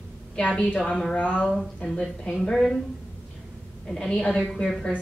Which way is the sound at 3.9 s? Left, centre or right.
Centre.